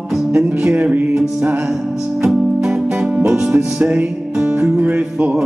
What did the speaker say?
And carrying signs, mostly say hooray for.